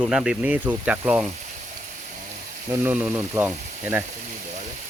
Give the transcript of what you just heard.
สูบน้ำดิบนี้สูบจากคลอง นู่นนู่นนู่นนู่นคลองเห็นไหม มีบ่อเลย